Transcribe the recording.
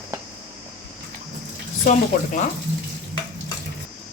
சோம்பு போட்டுக்கலாம்.